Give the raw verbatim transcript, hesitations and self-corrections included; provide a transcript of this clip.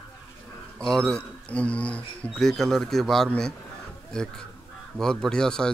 और grey colour के बार में एक बहुत बढ़िया सा।